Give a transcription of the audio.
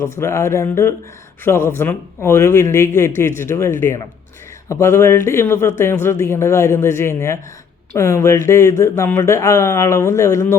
ആ രണ്ട് ഷോക്ക് അബ്സറും ഓരോ വീലിലേക്ക് കയറ്റി വെച്ചിട്ട് വെൽഡ് ചെയ്യണം. അപ്പോൾ അത് വെൽഡ് ചെയ്യുമ്പോൾ പ്രത്യേകം ശ്രദ്ധിക്കേണ്ട കാര്യം എന്താ വെച്ച് കഴിഞ്ഞാൽ, വെൽഡ് ചെയ്ത് നമ്മുടെ അളവും ലെവലും.